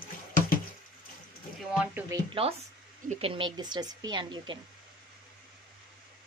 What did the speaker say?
If you want to weight loss, you can make this recipe and you can.